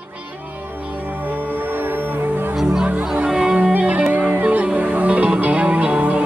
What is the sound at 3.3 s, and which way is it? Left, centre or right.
Music, centre.